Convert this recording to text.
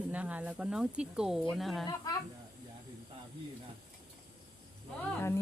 นะคะ แล้วก็น้องจิโกนะคะ อย่าถึงตาพี่นะ ตอนนี้